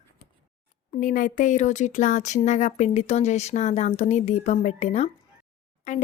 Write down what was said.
నేనైతే ఈరోజు ఇట్లా చిన్నగా పిండితో చేసిన దాంతో దీపం పెట్టిన. అండ్.